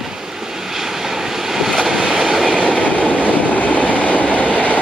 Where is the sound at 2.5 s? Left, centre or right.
Right.